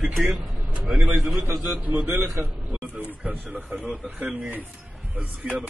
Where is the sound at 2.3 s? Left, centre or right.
Right.